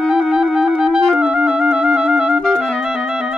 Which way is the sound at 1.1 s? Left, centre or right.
Right.